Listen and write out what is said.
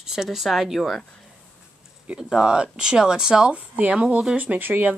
Set aside the shell itself, the ammo holders. Make sure you have